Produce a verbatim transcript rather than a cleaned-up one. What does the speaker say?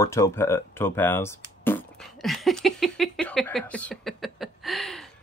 Topaz. Topaz. Topaz.